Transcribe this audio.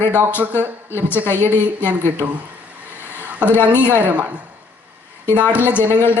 ഡോക്ടർക്ക് ലഭിച്ച കയ്യടി ഞാൻ കേട്ടു. അതൊരു അംഗീകാരമാണ്. ഈ നാട്ടിലെ ജനങ്ങളുടെ.